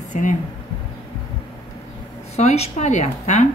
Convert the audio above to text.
Né? Só espalhar, tá?